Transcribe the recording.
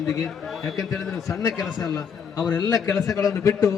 ಯಾಕಂತ ಹೇಳಿದ್ರೆ ಸಣ್ಣ ಕೆಲಸ ಅಲ್ಲ, ಅವರೆಲ್ಲ ಕೆಲಸಗಳನ್ನು ಬಿಟ್ಟು.